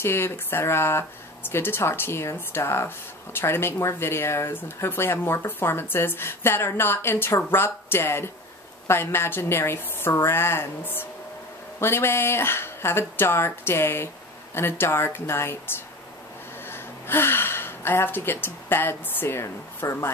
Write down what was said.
YouTube, etc. It's good to talk to you and stuff. I'll try to make more videos and hopefully have more performances that are not interrupted by imaginary friends. Well, anyway, have a dark day and a dark night. I have to get to bed soon for my